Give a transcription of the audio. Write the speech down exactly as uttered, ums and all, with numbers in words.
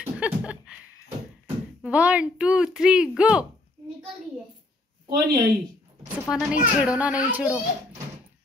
One two three go. निकल गई है। कोई नहीं आई। सफाना नहीं छेड़ो ना, नहीं छेड़ो।